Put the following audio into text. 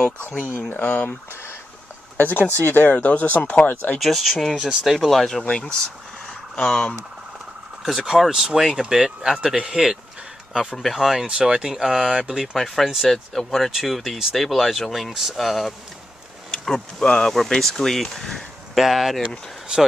Clean. As you can see there, those are some parts. I just changed the stabilizer links because the car is swaying a bit after the hit from behind. So I believe my friend said one or two of the stabilizer links were basically bad, and so.